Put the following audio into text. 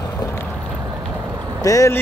Peli.